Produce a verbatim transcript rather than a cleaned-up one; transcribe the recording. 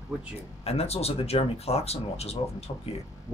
Would you? And that's also the Jeremy Clarkson watch as well from Top Gear.